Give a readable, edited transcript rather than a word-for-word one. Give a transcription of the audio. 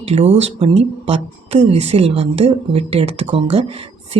Close பண்ணி 10 whistle வந்து விட்டு எடுத்துக்கோங்க.